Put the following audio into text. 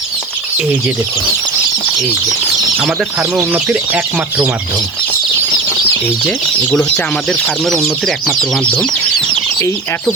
এই যে দেখুন, এই যে আমাদের ফার্মের উন্নতির একমাত্র মাধ্যম। এই যে এগুলো হচ্ছে আমাদের ফার্মের উন্নতির একমাত্র মাধ্যম। এই এত।